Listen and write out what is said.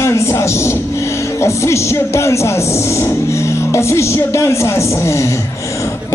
Dancers, official dancers, official dancers.